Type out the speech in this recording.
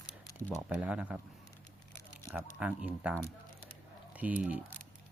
ที่บอกไปแล้วนะครับ ครับอ้างอิงตาม ที่